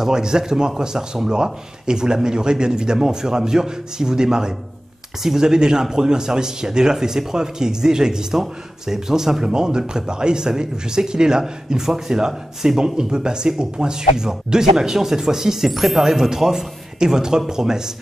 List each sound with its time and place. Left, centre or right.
0.0 s a man's voice: centre